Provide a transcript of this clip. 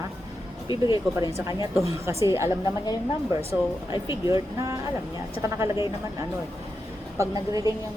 Bibigay ko pa rin sa kanya to kasi alam naman niya yung number. So, I figured na alam niya. Tsaka nakalagay naman ano eh, pag nagre-ring yung